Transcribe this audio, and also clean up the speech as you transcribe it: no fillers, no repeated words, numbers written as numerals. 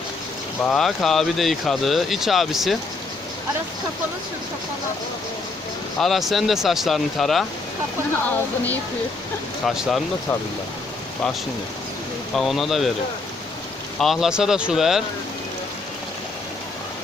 Bak abi de yıkadı. İç abisi. Arası kapalı sür kapalı. Aras sen de saçlarını tara. Kapalı. Ağzını yıkıyor. Saçlarını da tarırlar. Bak şimdi. Bak ona da veriyor. Ahlasa da su ver.